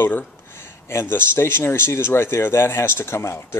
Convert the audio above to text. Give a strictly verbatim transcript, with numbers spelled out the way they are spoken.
And the stationary seat is right there. That has to come out.